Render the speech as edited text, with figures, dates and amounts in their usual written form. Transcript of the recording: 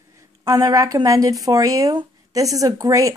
On the recommended for you, this is a great